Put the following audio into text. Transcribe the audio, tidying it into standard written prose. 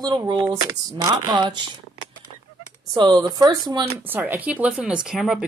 Little rules, it's not much. So the first one, sorry, I keep lifting this camera up.